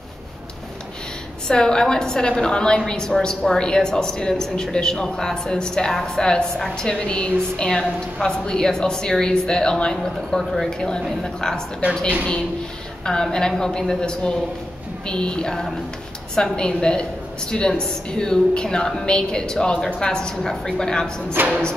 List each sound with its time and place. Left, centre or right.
1.5 s a woman's voice: centre
13.0 s a woman's voice: centre
21.4 s music: right